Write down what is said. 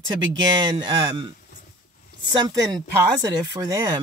To begin something positive for them.